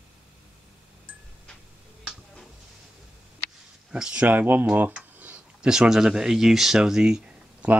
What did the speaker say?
Let's try one more. This one's had a bit of use, so the glass